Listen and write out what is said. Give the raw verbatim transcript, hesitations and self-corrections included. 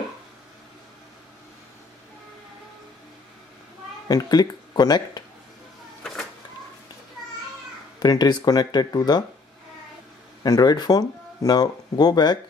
and click connect. Printer is connected to the Android phone. Now go back.